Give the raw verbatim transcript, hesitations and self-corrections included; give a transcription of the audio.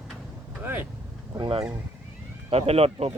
เฮ้ย ข้างหลังไปไปรถ.